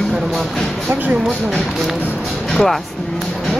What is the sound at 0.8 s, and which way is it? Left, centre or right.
Speech, right.